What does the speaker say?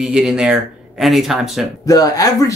Be getting there anytime soon. The average